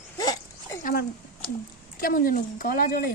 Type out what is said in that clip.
আমার কেমন যেন গলা জ্বলে।